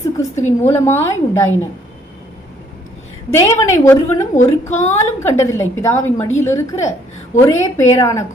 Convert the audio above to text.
கிறிஸ்துவின் மூலமாய் உண்டாயின. தேவனை ஒருவனும் ஒரு காலும் கண்டதில்லை. பிதாவின் மடியில் இருக்கிற ஒரே பேரான.